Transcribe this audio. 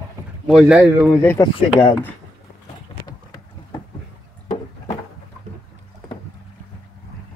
Moisés está sossegado.